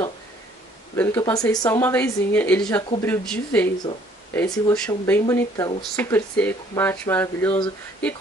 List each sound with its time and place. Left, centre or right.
0.9 s speech: centre